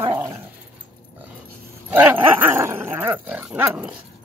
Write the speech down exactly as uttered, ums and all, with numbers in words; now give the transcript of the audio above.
(no speech)